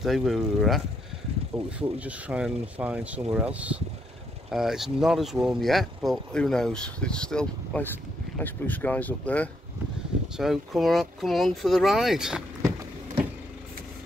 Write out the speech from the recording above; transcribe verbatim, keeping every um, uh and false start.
Day where we were at, but we thought we'd just try and find somewhere else. Uh, it's not as warm yet, but who knows? It's still nice, nice blue skies up there. So come, on, come along for the ride.